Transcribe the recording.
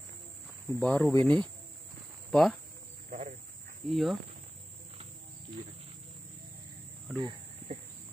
Baru ini. Apa? Baru. Iya. Iya. Aduh.